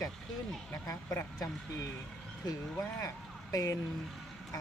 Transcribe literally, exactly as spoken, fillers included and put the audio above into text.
จัดขึ้นนะคะประจำปีถือว่าเป็น